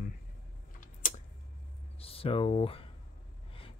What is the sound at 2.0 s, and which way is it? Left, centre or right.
Speech, left.